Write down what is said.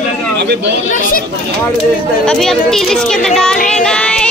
अभी हम तिल इसके अंदर डाल रहे हैं।